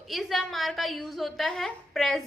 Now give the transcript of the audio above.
Is, M, R का use होता है।